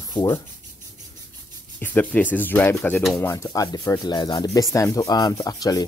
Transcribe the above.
4. If the place is dry, because you don't want to add the fertilizer. And the best time to actually